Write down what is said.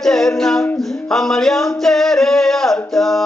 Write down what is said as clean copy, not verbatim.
Eterna, ammaliante realtà.